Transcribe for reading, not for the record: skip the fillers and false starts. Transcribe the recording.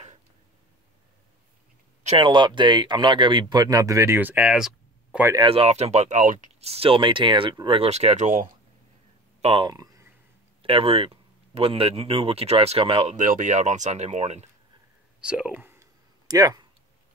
Channel update. I'm not going to be putting out the videos quite as often, but I'll still maintain as a regular schedule. When the new Wookiee Drives come out, they'll be out on Sunday morning. So, yeah.